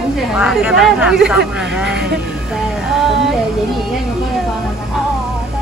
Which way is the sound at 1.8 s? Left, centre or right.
Right.